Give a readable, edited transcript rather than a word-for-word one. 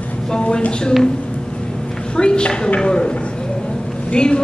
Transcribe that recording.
4 and 2. Preach the word. Be